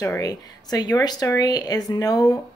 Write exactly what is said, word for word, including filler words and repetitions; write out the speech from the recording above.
Story. So your story is no